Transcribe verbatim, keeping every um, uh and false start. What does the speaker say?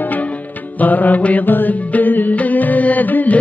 طرويض الدلال.